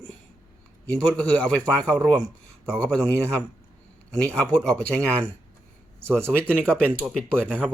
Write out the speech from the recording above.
Input ก็คือเอาไฟฟ้าเข้าร่วมต่อเข้าไปตรงนี้นะครับ อันนี้ Output ออกไปใช้งาน ส่วนสวิตช์ตัวนี้ก็เป็นตัวปิดเปิดนะครับ